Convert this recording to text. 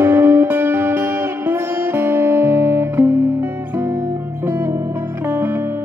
(no speech)